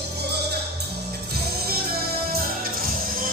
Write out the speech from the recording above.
Over now. It's over now. It's over.